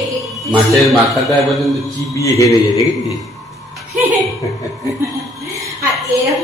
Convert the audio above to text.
মাছের মাথাটা পর্যন্ত চিবিয়ে খেয়ে নিয়েছে, দেখেছিস? আর এরকম।